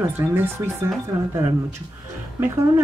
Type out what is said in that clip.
Las traen de Suiza, se van a tardar mucho. Mejor una.